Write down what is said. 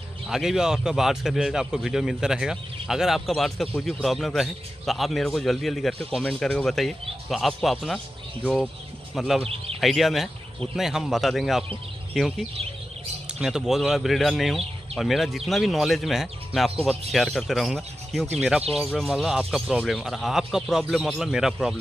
आगे भी आपका बर्ड्स का रिलेटेड आपको वीडियो मिलता रहेगा। अगर आपका बर्ड्स का कुछ भी प्रॉब्लम रहे तो आप मेरे को जल्दी जल्दी करके कमेंट करके बताइए, तो आपको अपना जो मतलब आइडिया में है उतना ही हम बता देंगे आपको, क्योंकि मैं तो बहुत बड़ा ब्रीडर नहीं हूँ और मेरा जितना भी नॉलेज में है मैं आपको शेयर करते रहूँगा, क्योंकि मेरा प्रॉब्लम मतलब आपका प्रॉब्लम और आपका प्रॉब्लम मतलब मेरा प्रॉब्लम।